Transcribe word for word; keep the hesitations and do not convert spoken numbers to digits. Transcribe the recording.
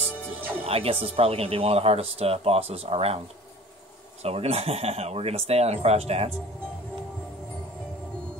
I guess it's probably gonna be one of the hardest uh, bosses around. So we're gonna we're gonna stay on Crash Dance.